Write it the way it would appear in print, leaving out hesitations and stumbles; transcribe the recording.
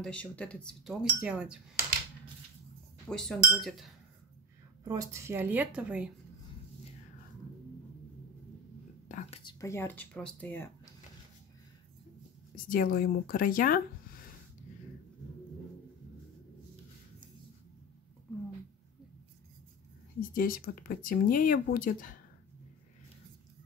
Надо еще вот этот цветок сделать. Пусть он будет просто фиолетовый. Так, поярче просто я сделаю ему края. Здесь вот потемнее будет.